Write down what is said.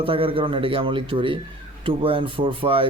থাকার কারণে এটাকে আমরা লিখতে পারি 2.45।